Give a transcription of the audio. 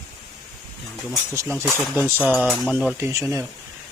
Yan, gumastos lang si sir doon sa manual tensioner.